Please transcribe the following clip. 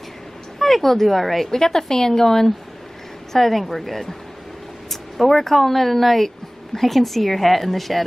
I think we'll do all right. We got the fan going, so I think we're good. But we're calling it a night. I can see your hat in the shadow.